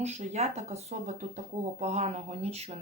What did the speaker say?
Що я так особо тут такого поганого нічого.